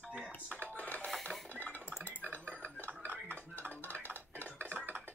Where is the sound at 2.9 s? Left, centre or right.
Right.